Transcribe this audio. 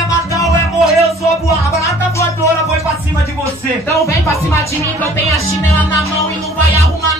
Matar ou é morrer, eu sou a barata voadora, vou pra cima de você. Então vem pra cima de mim que eu tenho a chinela na mão e não vai arrumar.